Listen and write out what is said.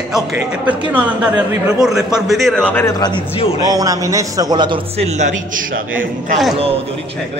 Ok, e perché non andare a riproporre e far vedere la vera tradizione? Ho una minestra con la torzella riccia, che è un cavolo di origine greca.